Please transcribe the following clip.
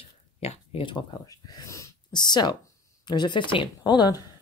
Yeah, you get 12 colors. So, there's a 15. Hold on.